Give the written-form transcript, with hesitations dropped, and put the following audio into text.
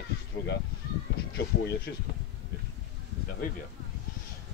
Struga, ciopłuje wszystko. Na wybiar.